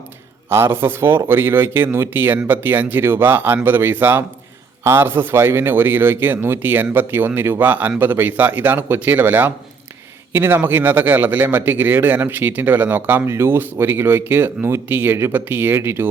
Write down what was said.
RSS 4 ഒരു കിലോയ്ക്ക് 185 രൂപ 50 പൈസ. RSS 5-ന് ഒരു കിലോയ്ക്ക് 181 രൂപ 50 പൈസ. ഇതാണ് കൊച്ചിയിലെ വില. ഇനി നമുക്ക് ഇന്നത്തെ കേരളത്തിലെ മറ്റ് ഗ്രേഡ് ഇനം ഷീറ്റിന്റെ വില നോക്കാം. ലൂസ് ഒരു കിലോയ്ക്ക് 177 രൂപ.